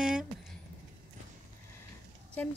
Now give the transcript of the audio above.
잼.